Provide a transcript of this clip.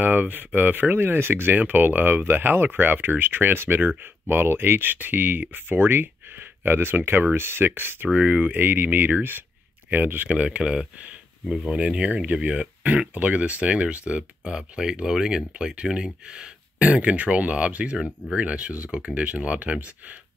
Have a fairly nice example of the Hallicrafters transmitter model HT40. This one covers 6 through 80 meters. And just going to kind of move on in here and give you a look at this thing. There's the plate loading and plate tuning control knobs. These are in very nice physical condition. A lot of times